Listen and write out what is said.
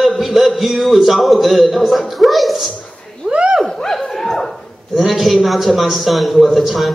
We love you, it's all good. And I was like, great. Woo! And then I came out to my son, who at the time